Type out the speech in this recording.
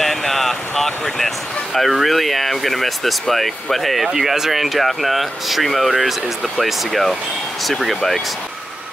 Than awkwardness. I really am gonna miss this bike, but hey, if you guys are in Jaffna, Sri Motors is the place to go. Super good bikes.